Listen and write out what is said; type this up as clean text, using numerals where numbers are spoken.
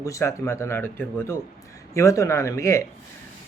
ಗುಜರಾತಿ ಮಾತನಾಡುತ್ತಿರುವುದು. ಇವತ್ತು ನಾನು ನಿಮಗೆ